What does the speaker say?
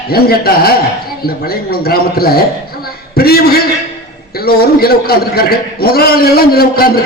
ஏன்னு கேட்டா இந்த பழையங்குளம் கிராமத்துல பெரியவர்கள் எல்லோரும் கீழே உட்கார்ந்துருக்கார்கள், முதலாளி எல்லாம் கீழே உட்கார்ந்து.